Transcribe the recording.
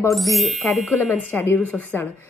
About the curriculum and study resources ആണ്.